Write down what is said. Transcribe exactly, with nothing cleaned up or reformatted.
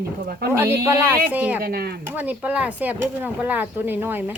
เพราะว่าเขา โอ้อันนี้ปลาร้าแซ่บ กินแต่น้ำ วันนี้ปลาร้าแซ่บด้วยพี่น้องปลาร้าตัวน้อยๆไหม